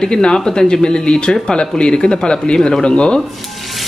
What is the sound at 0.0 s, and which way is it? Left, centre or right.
Speech, left.